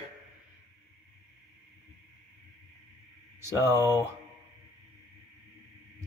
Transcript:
So.